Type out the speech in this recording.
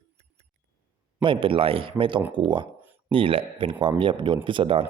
ไม่เป็นไรไม่ต้องกลัว นี่แหละเป็นความแยบยลพิสดาร